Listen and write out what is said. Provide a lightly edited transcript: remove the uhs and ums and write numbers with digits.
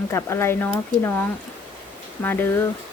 กับอะไรเนาะพี่น้อง มาเด้อ